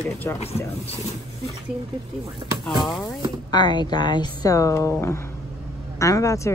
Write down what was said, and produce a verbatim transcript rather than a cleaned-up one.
It drops down to. sixteen fifty-one. All right. All right, guys. So I'm about to